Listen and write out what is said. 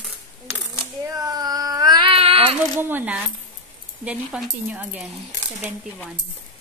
Oh, move mo muna. Then continue again. 71.